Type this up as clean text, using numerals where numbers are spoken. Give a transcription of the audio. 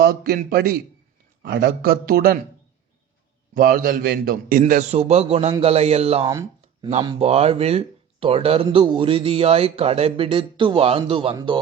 வாக்கின்படி அடக்கத்துடன் வாழ்தல் வேண்டும். இந்த சுப குணங்களையெல்லாம் நம் வாழ்வில் தொடர்ந்து உறுதியாய் கடைபிடித்து வாழ்ந்து வந்தோம்.